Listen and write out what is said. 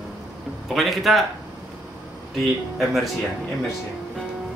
Pokoknya kita di Emersia, ini Emersia.